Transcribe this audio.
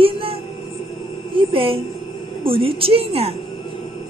E bem bonitinha.